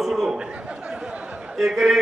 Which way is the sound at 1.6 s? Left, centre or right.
Centre.